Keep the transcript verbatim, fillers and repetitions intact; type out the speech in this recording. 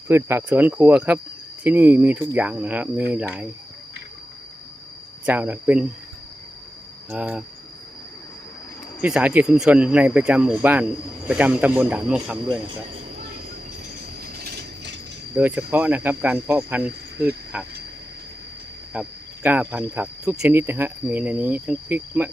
พืชผักสวนครัวครับที่นี่มีทุกอย่างนะครับมีหลาย เจ้านะเป็น อ่า วิสาหกิจชุมชนในประจำหมู่บ้านประจำตำบลด่านม่วงคำด้วยนะครับ โดยเฉพาะนะครับการเพาะพันธุ์พืชผัก ครับกล้าพันธุ์ผักทุกชนิดนะฮะมีในนี้ทั้งพริกมะ